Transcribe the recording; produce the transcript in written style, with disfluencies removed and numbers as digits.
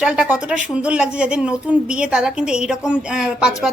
কতটা সুন্দর লাগছে। যাদের নতুন বিয়ে তারা কিন্তু এইরকম পাঁচ।